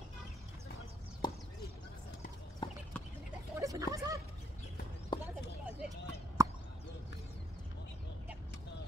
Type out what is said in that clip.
What is banana?